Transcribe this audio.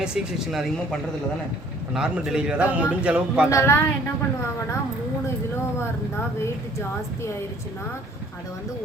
C section அதிகமாக பண்ணுறது இல்லை தானே? இப்போ நார்மல் டெலிவரி தான் முடிஞ்ச அளவுக்கு பார்க்குறாங்க. முன்னெல்லாம் என்ன பண்ணுவாங்கன்னா, 3 கிலோவாக இருந்தால் வெயிட் ஜாஸ்தி ஆயிருச்சுன்னா அதை வந்து.